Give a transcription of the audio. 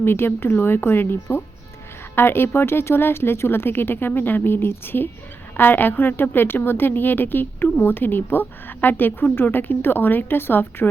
Medium to লোয়ে করে নিব। আর এ পর্যায়ে চলে আসলে চুলা থেকে এটাকে আমি নামিয়ে নিচ্ছি। আর এখন একটা প্লেটের মধ্যে নিয়ে এটাকে একটু মথে নিব। আর দেখুন, ডোটা কিন্তু অনেকটা সফট।